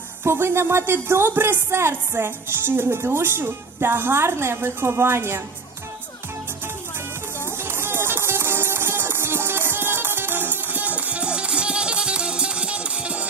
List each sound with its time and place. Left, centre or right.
0.3 s a woman's voice: right
7.6 s music: right; by 13.2 s centre